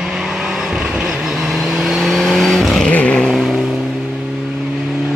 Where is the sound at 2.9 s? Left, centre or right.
Left.